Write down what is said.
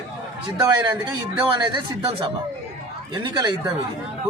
సిద్ధమైనందుకే యుద్ధం అనేది సిద్ధం సభ, ఎన్నికల యుద్ధం ఇది.